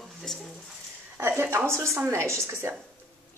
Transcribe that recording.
This way? No, I'll sort of stand there. It's just because.